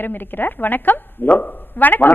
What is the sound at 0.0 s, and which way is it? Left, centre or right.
A woman's voice, left.